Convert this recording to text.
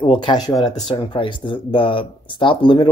will cash you out at the certain price. The stop limit